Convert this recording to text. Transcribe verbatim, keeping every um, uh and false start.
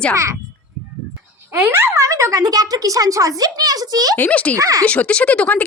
যা। হ্যাঁ। এই না, আমি দোকান থেকে একটা কিষান সসজিপ নিয়ে এসেছি। এই মিষ্টি, তুই সত্যি সত্যি দোকান থেকে।